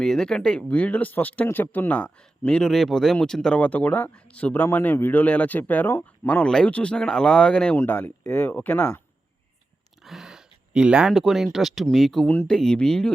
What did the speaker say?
ఎందుకంటే వీడియోలో స్పష్టంగా చెప్తున్నా, మీరు రేపు ఉదయం వచ్చిన తర్వాత కూడా సుబ్రహ్మణ్యం వీడియోలో ఎలా చెప్పారో మనం లైవ్ చూసినా కానీ అలాగనే ఉండాలి. ఓకేనా? ఈ ల్యాండ్ కొనే ఇంట్రెస్ట్ మీకు ఉంటే ఈ వీడియో.